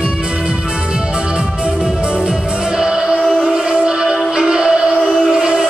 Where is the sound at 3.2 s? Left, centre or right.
Centre.